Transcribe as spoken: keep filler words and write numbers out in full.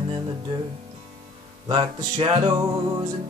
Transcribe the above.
In the dirt, like the shadows that